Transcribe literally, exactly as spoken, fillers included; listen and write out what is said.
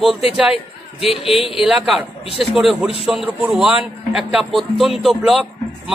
বলতে চাই যে এই এলাকার, বিশেষ করে হরিশ্চন্দ্রপুর ওয়ান একটা প্রত্যন্ত ব্লক।